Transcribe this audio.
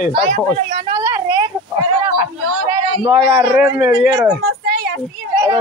Ay, pero yo no agarré. No agarré, me vieron. Como seis, así, pero.